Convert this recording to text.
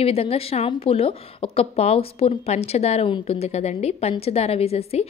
ఈ విధంగా షాంపూలో ఒక పావు స్పూన్ పంచదార ఉంటుంది కదండి, పంచదార వేసేసి.